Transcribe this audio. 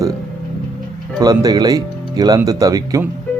குழந்தைகளை இழந்து தவிக்கும்.